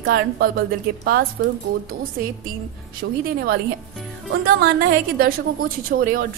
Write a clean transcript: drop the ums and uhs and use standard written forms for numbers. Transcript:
कारण पल पल दिल के पास फिल्म को 2 से 3 शो ही देने वाली हैं। उनका मानना है कि दर्शकों को छिछोरे और